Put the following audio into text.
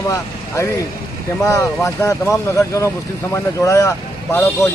આવી તેમાં વાંસદાના તમામ નગરજનો મુસ્લિમ સમાજને જોડાયા, બાળકો.